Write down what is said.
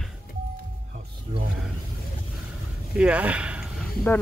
How strong. Yeah.